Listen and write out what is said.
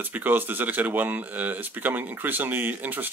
That's because the ZX81 is becoming increasingly interesting.